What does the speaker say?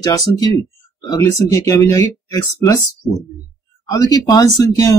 चार संख्या में, तो अगली संख्या क्या मिल जाएगी, x plus 4 मिल जाएगी। अब देखिए पांच संख्या।